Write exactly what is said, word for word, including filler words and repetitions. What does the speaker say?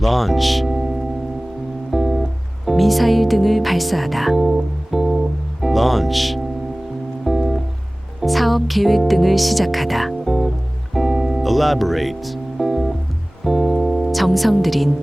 Launch. 미사일 등을 발사하다. Launch. 사업 계획 등을 시작하다. Elaborate. 정성 들인.